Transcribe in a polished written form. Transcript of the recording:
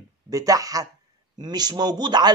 بتاعها مش موجود على.